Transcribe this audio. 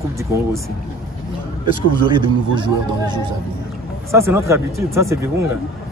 Coupe du Congo aussi. Est-ce que vous aurez de nouveaux joueurs dans les jours à venir? Ça, c'est notre habitude, ça, c'est Virunga.